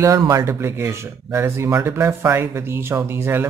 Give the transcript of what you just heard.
Multiplication, that is, we multiply 5 with each of these elements.